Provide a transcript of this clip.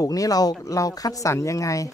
กนี้เราคัดสรรยังไง